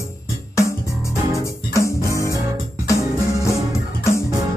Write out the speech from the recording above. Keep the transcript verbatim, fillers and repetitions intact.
(no speech)